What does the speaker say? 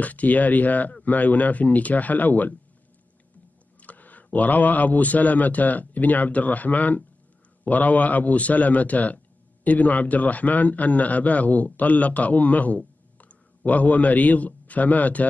اختيارها ما ينافي النكاح الأول. وروى أبو سلمة بن عبد الرحمن أن أباه طلق أمه وهو مريض فمات.